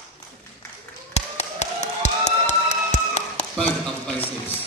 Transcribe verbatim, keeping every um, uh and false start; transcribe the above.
Both up biceps.